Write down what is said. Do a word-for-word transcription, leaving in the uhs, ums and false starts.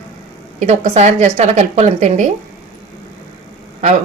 ఇది ఒక్కసారి జస్ట్ అలా కలుపుకోవాలి అంతే అండి.